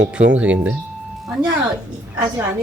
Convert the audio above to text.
분홍색인데? 아니야, 아직 안.